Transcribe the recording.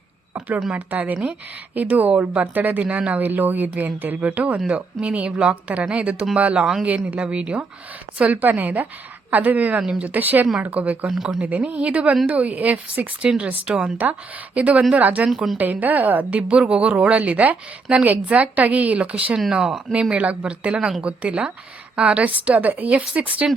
Upload ಮಾಡ್ತಾ ಇದ್ದೀನಿ. ಇದು ಅವಳ ಬರ್ತಡೇ ದಿನ ನಾವು ಎಲ್ಲಿ ಹೋಗಿದ್ವಿ ಅಂತ ಹೇಳ್ಬಿಟ್ಟು ಒಂದು ಮಿನಿ ವ್ಲಾಗ್ ಥರನೇ ಇದು. ತುಂಬ ಲಾಂಗ್ ಏನಿಲ್ಲ ವೀಡಿಯೋ, ಸ್ವಲ್ಪನೇ ಇದೆ. ಅದನ್ನೇ ನಾನು ನಿಮ್ಮ ಜೊತೆ ಶೇರ್ ಮಾಡ್ಕೋಬೇಕು ಅಂದ್ಕೊಂಡಿದ್ದೀನಿ. ಇದು ಬಂದು F-16 resto ಅಂತ. ಇದು ಬಂದು ರಾಜನಕುಂಟೆಯಿಂದ ದಿಬ್ಬೂರ್ಗೆ ಹೋಗೋ ರೋಡಲ್ಲಿದೆ. ನನಗೆ ಎಕ್ಸಾಕ್ಟಾಗಿ ಈ ಲೊಕೇಶನ್ ನೇಮ್ ಹೇಳಕ್ಕೆ ಬರ್ತಿಲ್ಲ, ನಂಗೆ ಗೊತ್ತಿಲ್ಲ. ರೆಸ್ಟ್ ಅದೇ F-16.